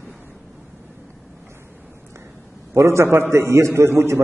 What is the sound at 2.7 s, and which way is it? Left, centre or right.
A man's voice, right.